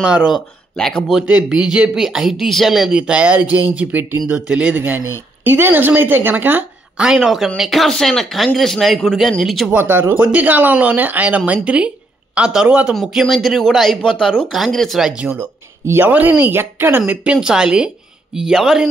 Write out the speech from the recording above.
లేకపోతే BJP IT cell అది తయారు చేయించి పెట్టిందో తెలియదు. కానీ ఇదే నిజమైతే గనక ఆయన ఒక నిఖార్సైన కాంగ్రెస్ నాయకుడిగా నిలిచిపోతారు. కొద్ది కాలంలోనే ఆయన మంత్రి, ఆ తరువాత ముఖ్యమంత్రి కూడా అయిపోతారు కాంగ్రెస్ రాజ్యంలో. ఎవరిని ఎక్కడ మెప్పించాలి, ఎవరిని